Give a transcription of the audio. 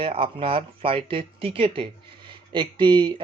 আপনার ফ্লাইটের টিকেটে একটি